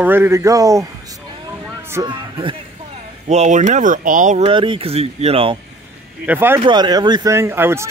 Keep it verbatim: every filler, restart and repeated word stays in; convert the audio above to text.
Ready to go. So, well, we're never all ready because, you, you know, if I brought everything, I would.